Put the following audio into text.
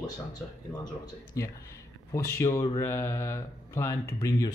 Lasanta in Lanzarote. Yeah. What's your plan to bring your